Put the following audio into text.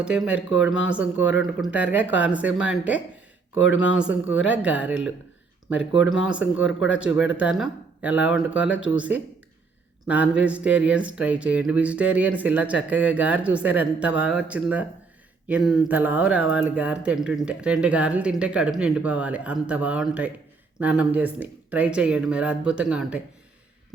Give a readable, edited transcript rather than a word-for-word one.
అయితే మరి కోడి మాంసం కూర వండుకుంటారుగా, కోనసీమ అంటే కోడి మాంసం కూర, గారెలు. మరి కోడి మాంసం కూర కూడా చూపెడతాను, ఎలా వండుకోవాలో చూసి non vegetarians try చేయండి. వెజిటేరియన్స్ ఇలా చక్కగా గారె చూసారు ఎంత బాగా వచ్చిందో. ఎంత లావు రావాలి గారె తింటుంటే. 2 గారెలు తింటే కడుపు నిండిపోవాలి, అంత బాగుంటాయి నాన్నమ్మ చేసినవి. ట్రై చేయండి మీరు, అద్భుతంగా ఉంటాయి.